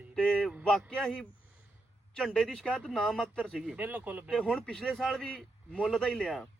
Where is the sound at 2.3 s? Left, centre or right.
Centre.